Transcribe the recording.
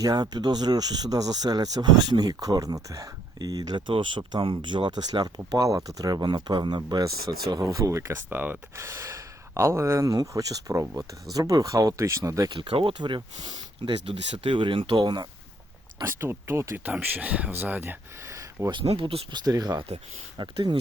Я підозрюю, що сюди заселяться осмії корнути. І для того, щоб там бджола тесляр попала, то треба, напевне, без цього вулика ставити. Але, ну, хочу спробувати. Зробив хаотично декілька отворів, десь до 10 орієнтовно. Ось тут, тут і там ще взаді. Ось, ну, буду спостерігати. Активність.